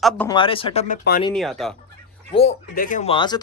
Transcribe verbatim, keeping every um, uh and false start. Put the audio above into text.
अब हमारे सेटअप में पानी नहीं आता। वो देखें वहां से।